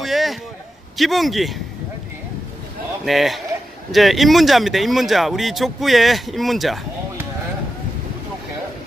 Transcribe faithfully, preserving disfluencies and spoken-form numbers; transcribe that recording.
의 기본기. 네, 이제 입문자입니다. 입문자. 우리 족구의 입문자.